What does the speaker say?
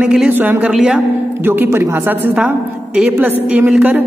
के लिए स्वयं कर लिया, जो कि परिभाषा से था। A plus A मिलकर।